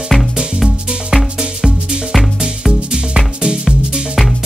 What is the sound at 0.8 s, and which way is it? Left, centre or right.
Music, centre.